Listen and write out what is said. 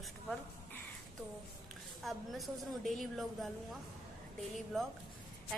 पर। तो अब मैं सोच रहा हूँ डेली ब्लॉग डालूंगा, डेली ब्लॉग।